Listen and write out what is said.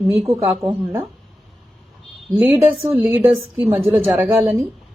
మీకు కాకుండా లీడర్స్కి మధ్యలో జరగాలని.